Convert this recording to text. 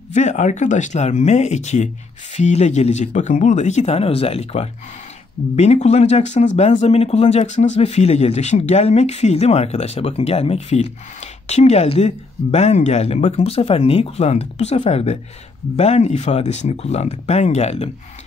Ve arkadaşlar M eki fiile gelecek. Bakın burada iki tane özellik var. Beni kullanacaksınız, ben zamirini kullanacaksınız ve fiile gelecek. Şimdi gelmek fiil değil mi arkadaşlar? Bakın gelmek fiil. Kim geldi? Ben geldim. Bakın bu sefer neyi kullandık? Bu sefer de ben ifadesini kullandık. Ben geldim.